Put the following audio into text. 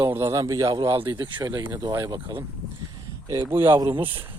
Oradan bir yavru aldıydık. Şöyle yine doğaya bakalım. Bu yavrumuz.